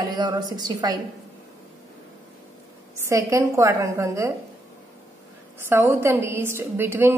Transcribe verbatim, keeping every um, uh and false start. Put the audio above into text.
Value தான் வரும் sixty five. Second quadrant வந்து south and east between.